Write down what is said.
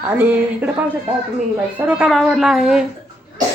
आणि इकडे पाहू शकता तुम्ही, माझं सर्व काम आवरलं आहे.